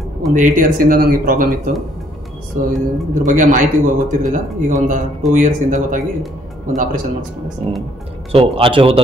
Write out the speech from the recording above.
ಒಂದು 8 ಇಯರ್ಸಿಂದ ನನಗೆ ಪ್ರಾಬ್ಲಮ್ ಇತ್ತು. ಸೊ ಇದ್ರ ಬಗ್ಗೆ ಮಾಹಿತಿ ಗೊತ್ತಿರಲಿಲ್ಲ. ಈಗ ಒಂದು 2 ಇಯರ್ಸಿಂದ ಗೊತ್ತಾಗಿ ಒಂದು ಆಪ್ರೇಷನ್ ಮಾಡಿಸ್ಕೊಂಡೆ. ಸೊ ಆಚೆ ಹೋದಾಗ.